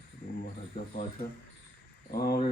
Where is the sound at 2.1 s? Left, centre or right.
Left.